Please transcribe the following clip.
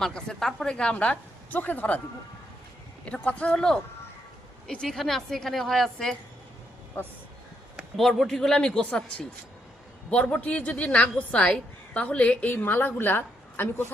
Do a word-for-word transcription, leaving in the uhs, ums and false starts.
আমার কাছে, তারপরে গা আমরা চোখে ধরা দিব। এটা কথা হলো? এই যে এখানে আছে, এখানে হয় আছে। বাস। বরবটিগুলো আমি গোছাচ্ছি। বরবটি যদি না গোছাই তাহলে এই মালাগুলা আমি কোথায়?